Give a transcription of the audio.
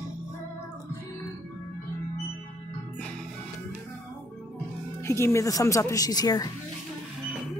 He gave me the thumbs up and she's here.